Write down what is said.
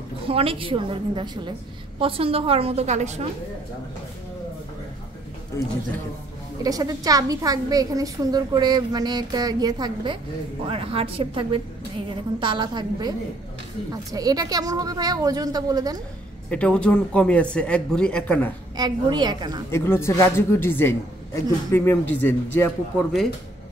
অনেক সুন্দর কিন্তু আসলে পছন্দ হওয়ার মতো কালেকশন। এই যে দেখেন, এটার সাথে চাবি থাকবে, এখানে সুন্দর করে মানে একটা ইয়ে থাকবে, হার্ট শেপ থাকবে, এই যে দেখুন তালা থাকবে। আচ্ছা, এটা কেমন হবে ভাইয়া, ওজনটা বলে দেন। এটা ওজন কমই আছে, 1 ভরি 1 আনা। 1 ভরি 1 আনা। এগুলো হচ্ছে রাজকীয় ডিজাইন, একদম প্রিমিয়াম ডিজাইন, যে আপু পরবে।